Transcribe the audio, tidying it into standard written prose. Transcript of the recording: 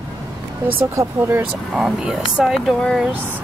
There's also cup holders on the side doors.